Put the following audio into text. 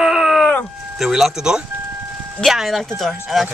Did we lock the door? Yeah, I locked the door. I locked.